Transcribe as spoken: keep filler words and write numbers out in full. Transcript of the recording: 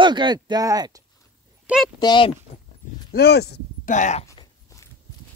Look at that! Get them! Lewis is back!